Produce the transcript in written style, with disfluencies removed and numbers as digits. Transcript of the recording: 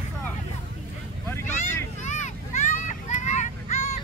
Buddy, go deep.